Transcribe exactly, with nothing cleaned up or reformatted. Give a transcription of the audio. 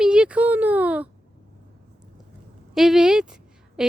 Yıka onu. Evet.